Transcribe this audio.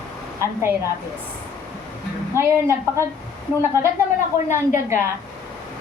Anti-rabies. Ngayon, nung nakagat naman ako ng daga,